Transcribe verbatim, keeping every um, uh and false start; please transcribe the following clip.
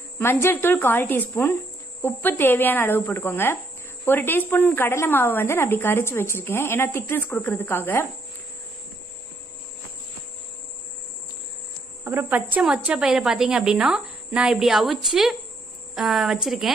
மஞ்சள் தூள் கால் டீஸ்பூன், உப்பு தேவையான அளவு போட்டுக்கோங்க. ஒரு டீஸ்பூன் கடலை மாவு வந்து நான் அப்படி கரைச்சி வச்சிருக்கேன், ஏன்னா திக்னஸ் கொடுக்கறதுக்காக. அப்புறம் பச்சை மொச்சை பயிரை பார்த்தீங்க அப்படின்னா நான் இப்படி அவிச்சு வச்சிருக்கேன்.